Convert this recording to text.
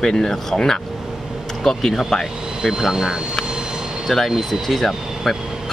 เป็นของหนัก ก็กินเข้าไปเป็นพลังงาน จะได้มีสิทธิ์ที่จะไป